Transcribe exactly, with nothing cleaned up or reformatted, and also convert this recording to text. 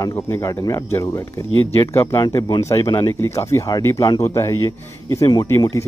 को अपने गार्डन में आप जरूर ऐड करिए। ये जेट का प्लांट है, बोनसाई बनाने के लिए काफ़ी हार्डी प्लांट होता है ये। इसमें मोटी मोटी।